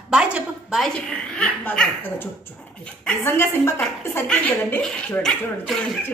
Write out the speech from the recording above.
Bye చెప్పు, bye చెప్పు. బాగా చూడు చూడు, నిజంగా సింబా కరెక్ట్ సరిపోయింది కదండి. చూడండి చూడండి చూడండి.